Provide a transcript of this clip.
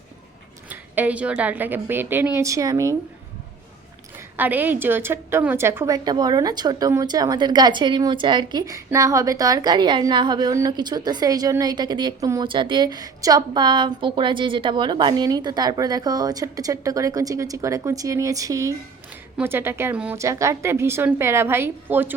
এই যে ডালটাকে বেটে নিয়েছি আমি। আর এই যে ছোট্ট মোচা, খুব একটা বড় না, ছোট মোচা, আমাদের গাছেরই মোচা আর কি। না হবে তরকারি আর না হবে অন্য কিছু, তো সেই জন্য এটাকে দিয়ে একটু মোচা দিয়ে চপ বা পকোড়া যে যেটা বলো বানিয়ে নিই। তো তারপরে দেখো ছোট্ট ছোট্ট করে কুচি কুচি করে কুচিয়ে নিয়েছি মোচাটাকে। আর মোচা কাটতে ভীষণ প্যারা ভাই, প্রচুর।